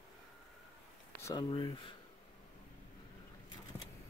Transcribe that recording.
Sunroof.